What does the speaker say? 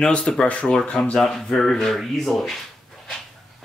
Notice the brush roller comes out very, very easily.